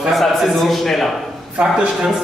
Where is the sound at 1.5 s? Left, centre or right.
Centre.